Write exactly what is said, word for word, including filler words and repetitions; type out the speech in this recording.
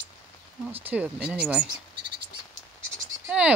That's two of them in anyway. There.